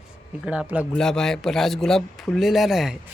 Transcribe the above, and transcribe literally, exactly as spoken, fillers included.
इकडं आपला गुलाब आहे, पण आज गुलाब फुललेला नाही आहे.